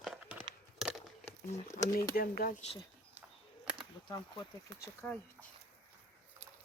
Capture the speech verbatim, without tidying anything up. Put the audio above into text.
А ми йдемо далі, бо там котики чекають.